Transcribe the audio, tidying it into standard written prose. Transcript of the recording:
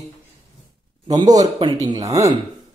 ரொம்ப ஒர்க் பண்ணிட்டீங்களா?